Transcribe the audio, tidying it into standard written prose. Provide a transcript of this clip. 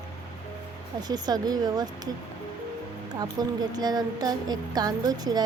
अशी सगळी व्यवस्थित कापून घेतल्यानंतर एक कांदो चिरायचा.